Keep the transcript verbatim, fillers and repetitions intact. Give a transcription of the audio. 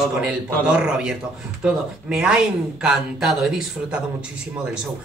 Con el potorro abierto, todo. Me ha encantado, he disfrutado muchísimo del show.